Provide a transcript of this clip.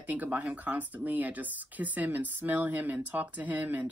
I think about him constantly. I just kiss him and smell him and talk to him and